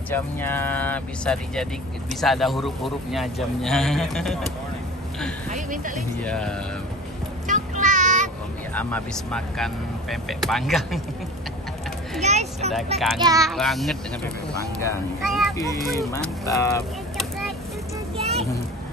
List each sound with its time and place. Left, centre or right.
0.1 s a man's voice: centre
5.5 s speech: right
5.9 s a man's voice: centre
7.4 s child singing: right
8.7 s a man's voice: centre
12.2 s a child's voice: right
13.2 s a child's voice: centre
13.5 s a man's voice: centre
16.0 s speech: centre
18.1 s children playing: right